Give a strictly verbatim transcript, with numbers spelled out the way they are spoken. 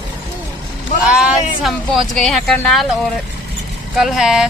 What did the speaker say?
आज हम पहुंच गए हैं करनाल और कल है।